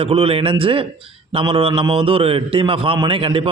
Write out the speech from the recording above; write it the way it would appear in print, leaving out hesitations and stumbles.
குழுவில் இணைஞ்சு நம்ம வந்து ஒரு டீமாக ஃபார்ம் பண்ணி கண்டிப்பாக.